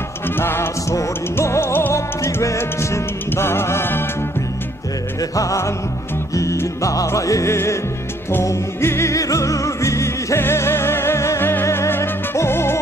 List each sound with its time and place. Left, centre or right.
0.4 s music: left
2.0 s music: left
5.3 s music: left